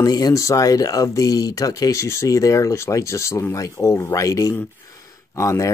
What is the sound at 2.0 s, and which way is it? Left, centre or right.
Speech, left.